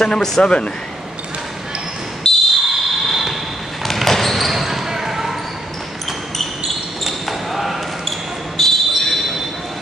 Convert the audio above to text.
Set number 7.